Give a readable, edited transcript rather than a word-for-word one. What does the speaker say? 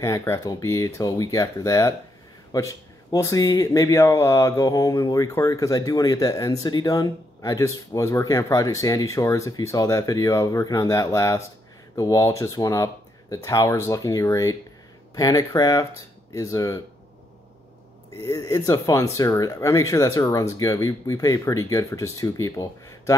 Panicraft won't be until a week after that, which we'll see. Maybe I'll go home and we'll record it because I do want to get that end city done. I just was working on Project Sandy Shores. If you saw that video, I was working on that last. The wall just went up. The tower's looking great. Panicraft is it's a fun server. I make sure that server runs good. We pay pretty good for just two people.